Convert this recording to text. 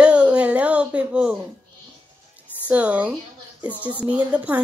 Hello, hello, people. So it's just me and the